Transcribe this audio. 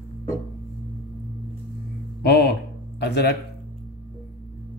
और अदरक।